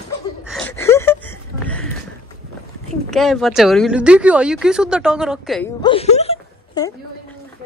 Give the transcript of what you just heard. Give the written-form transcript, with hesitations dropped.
क्या है बच्चा हो देखियो, ये के सुद्धा टंग रखे है।